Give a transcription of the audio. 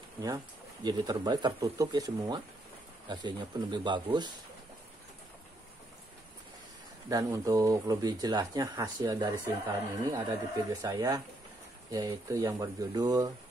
Ya, jadi terbaik, tertutup ya semua. Hasilnya pun lebih bagus. Dan untuk lebih jelasnya hasil dari singkalan ini ada di video saya, yaitu yang berjudul.